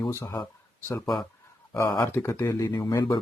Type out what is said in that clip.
ನೀವು ಸಹ ಸ್ವಲ್ಪ ಆರ್ಥಿಕತೆಯಲ್ಲಿ ನೀವು ಮೇಲ್.